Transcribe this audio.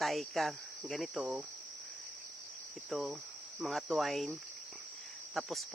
Tie ka. Ganito, oh. Ito, mga twine. Tapos.